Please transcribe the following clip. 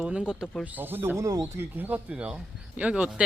오는 것도 볼 수 있어. 근데 오늘 어떻게 이렇게 해가 뜨냐? 여기 어때?